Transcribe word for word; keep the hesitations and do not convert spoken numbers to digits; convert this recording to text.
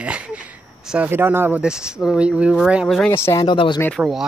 So if you don't know about this, we, we were, I was wearing a sandal that was made for walking.